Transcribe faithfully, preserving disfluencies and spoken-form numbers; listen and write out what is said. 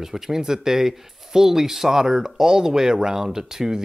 Which means that they fully soldered all the way around to